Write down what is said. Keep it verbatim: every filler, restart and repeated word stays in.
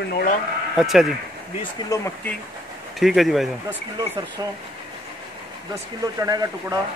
नोड़ा। अच्छा जी। बीस किलो मक्की। ठीक है जी भाई साहब। दस किलो सरसों, दस किलो चने का टुकड़ा।